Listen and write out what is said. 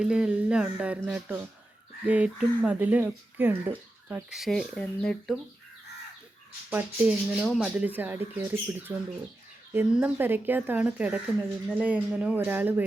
എല്ലാം ഉണ്ടായിരുന്നു കേട്ടോ. ഗേറ്റും മതിലും ഒക്കെ ഉണ്ട്. പക്ഷേ എന്നിട്ടും പട്ടി എങ്ങനെയോ മതിൽ ചാടി കയറി പിടിച്ചുകൊണ്ട് പോയി. എന്നും പെരയ്ക്കകത്താണ് കിടക്കുന്നത്. ഇന്നലെ എങ്ങനെയോ ഒരാൾ.